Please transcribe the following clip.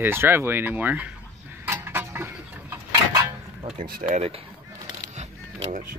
His driveway anymore. Fucking static. Oh, that shit.